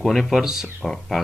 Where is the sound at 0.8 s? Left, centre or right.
Centre.